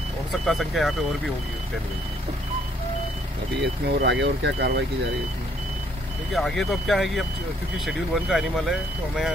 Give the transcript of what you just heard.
हो सकता है संख्या यहाँ पे और भी होगी तेंदुए की। अभी इसमें और आगे और क्या कार्रवाई की जा रही है इसमें? देखिए, आगे तो अब क्या है कि अब क्योंकि शेड्यूल 1 का एनिमल है तो हमें।